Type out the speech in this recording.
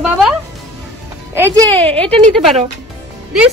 বাবা, এই যে এটা নিতে পারো।